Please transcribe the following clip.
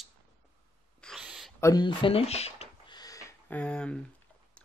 Unfinished.